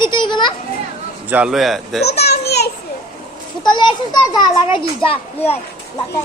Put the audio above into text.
দিতে হইব না। যা লয়া দে। সুতা নিয়ে আইছে। সুতা লয়ে আইছিস তো, যা লাগাই দি, যা লয়ে আয়। লাগাই।